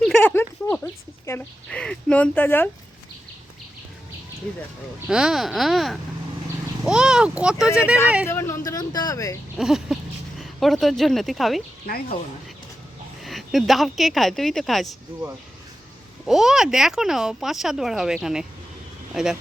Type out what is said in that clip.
তাহলে তুই বলছিস কেন? নোনতা জল। হ্যাঁ হ্যাঁ, ও কত যে দেবে। আবার নোনতা নোনতা হবে। ওটা তোর জন্য, তুই খাবি? না, আমি খাবো না। ডাব কে খায়? তুই তো খাস। দুবার। ও দেখো না, 5-7 বার হবে এখানে। ওই দেখো।